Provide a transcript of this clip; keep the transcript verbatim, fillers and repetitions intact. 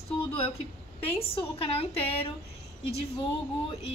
Tudo, eu que penso o canal inteiro e divulgo e